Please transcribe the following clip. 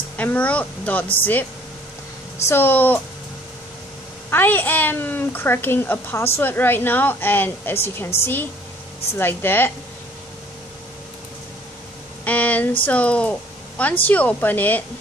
Emerald.zip. So I am cracking a password right now, and as you can see, it's like that. And so once you open it,